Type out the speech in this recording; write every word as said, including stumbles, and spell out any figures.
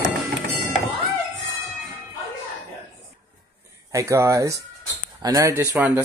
Hey guys, I know this one doesn't.